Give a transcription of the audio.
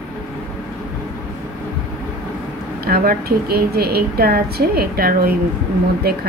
আবার ঠিক এই যে এইটা আছে, এটার ওই মধ্যেখানে।